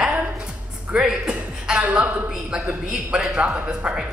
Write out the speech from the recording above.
It's great. And I love the beat. Like the beat, when it drops, like this part right